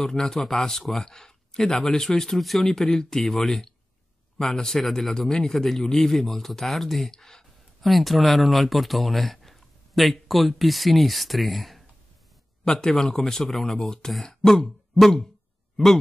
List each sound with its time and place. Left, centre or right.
0.0 s speech: centre
1.8 s speech: centre
7.8 s speech: centre
12.6 s speech: left
12.9 s speech: centre
13.7 s speech: centre
14.2 s throat clearing: centre
15.7 s speech: centre